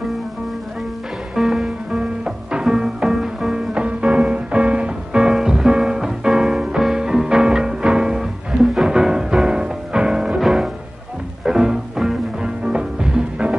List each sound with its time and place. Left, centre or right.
1.3 s music: centre
2.0 s music: centre
3.7 s music: right